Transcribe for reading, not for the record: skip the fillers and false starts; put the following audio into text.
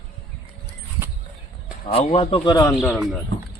આવું વાતો કરે અંદર અંદર.